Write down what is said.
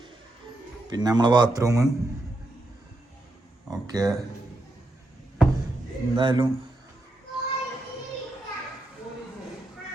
പിന്നെ നമ്മളെ bathroom. Okay, എന്തായാലും.